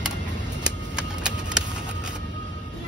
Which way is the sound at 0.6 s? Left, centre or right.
Centre.